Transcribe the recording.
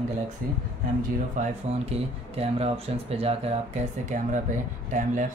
Galaxy M05 phone की camera options पे जाकर आप कैसे कैमरा पे टाइम लैप्स।